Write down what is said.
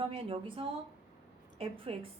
그러면 여기서 fx.